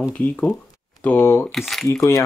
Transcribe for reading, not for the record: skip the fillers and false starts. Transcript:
की को। तो इस की को यहाँ।